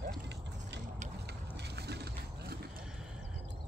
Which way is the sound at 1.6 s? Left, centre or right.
Right.